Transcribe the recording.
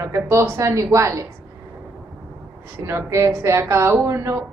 No que todos sean iguales, sino que sea cada uno.